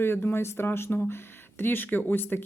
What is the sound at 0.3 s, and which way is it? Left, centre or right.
Speech, left.